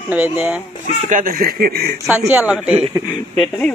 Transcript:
నువ్వేంది? సంచి ఒకటి. పెట్టని.